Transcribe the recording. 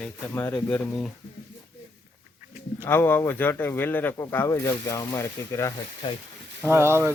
તમારે ગરમી. આવો આવો જટે વેલેરા કોક આવે જાવ કે અમારે કંઈક રાહત થાય. હા, આવે.